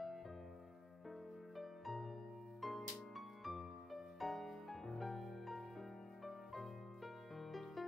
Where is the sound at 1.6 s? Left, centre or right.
Centre.